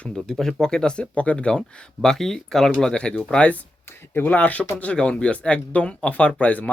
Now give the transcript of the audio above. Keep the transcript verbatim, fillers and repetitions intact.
সুন্দর, দুই পাশে পকেট আছে, পকেট গাউন। বাকি কালারগুলো দেখাই দিব। প্রাইস এগুলো আটশো পঞ্চাশ গাউন বিয়ার্স, একদম অফার প্রাইস।